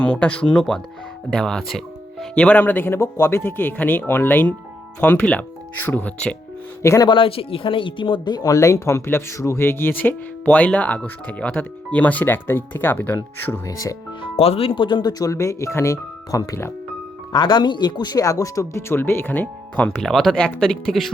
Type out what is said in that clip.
মোটা শূন্যপদ দেওয়া আছে। এবার আমরা দেখে নেব কবে থেকে এখানে online form fill up শুরু হচ্ছে। এখানে বলা হয়েছে, এখানে ইতিমধ্যেই online form fill up শুরু হয়ে গিয়েছে 1 আগস্ট থেকে, অর্থাৎ এ মাসের 1 তারিখ থেকে আবেদন শুরু হয়েছে। কতদিন পর্যন্ত চলবে এখানে form fill up? আগামী 21শে আগস্ট অবধি চলবে এখানে form fill up, অর্থাৎ 1 তারিখ থেকে।